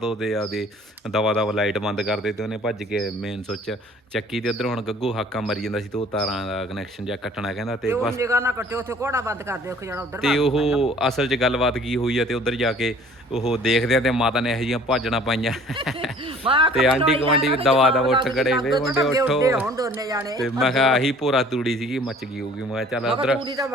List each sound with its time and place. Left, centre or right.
0.0 s speech: centre
4.4 s a man's voice: centre
16.5 s a man's voice: centre
16.7 s speech: centre
17.0 s a man's voice: centre
17.7 s a man's voice: centre
20.4 s a man's voice: centre